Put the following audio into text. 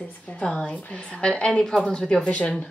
Fine. And any problems with your vision?